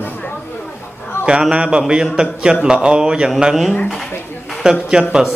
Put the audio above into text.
កាលណាបើមានទឹកចិត្តល្អយ៉ាងហ្នឹង ទឹកចិត្តប្រ